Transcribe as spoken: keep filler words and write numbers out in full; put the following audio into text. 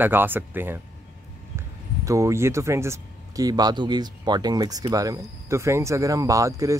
लगा सकते हैं। तो ये तो फ्रेंड्स इसकी बात होगी इस पॉटिंग मिक्स के बारे में। तो फ्रेंड्स अगर हम बात करें।